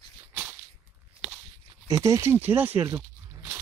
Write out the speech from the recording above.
Este es trinchera, ¿cierto?